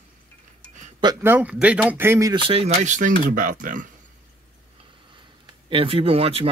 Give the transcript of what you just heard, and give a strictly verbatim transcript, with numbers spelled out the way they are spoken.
But no, they don't pay me to say nice things about them. And if you've been watching my